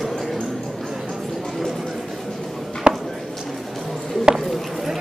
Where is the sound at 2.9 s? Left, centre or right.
Right.